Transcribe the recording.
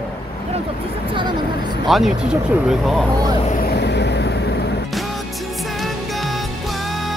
그럼 저 티셔츠 하나만 사주시면. 아니, 티셔츠를 왜 사? 더워요. 거친 생각과.